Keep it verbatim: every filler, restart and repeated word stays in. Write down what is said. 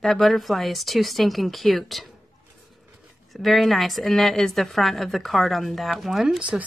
That butterfly is too stinking cute. Very nice. And that is the front of the card on that one. So